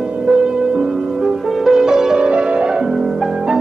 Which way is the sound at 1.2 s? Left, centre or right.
Centre.